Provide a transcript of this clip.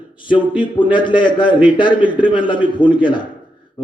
शेवटी पुण्यातल्या एका रिटायर मिलिटरीमॅनला मी फोन केला.